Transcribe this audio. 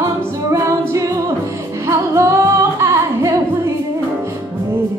Arms around you, how long I have waited, waited.